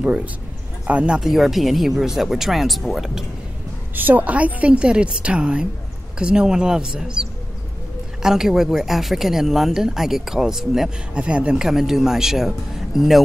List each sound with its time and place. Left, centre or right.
0.0 s a woman's voice: centre
1.2 s speech: centre
3.9 s a woman's voice: right; by 13.2 s centre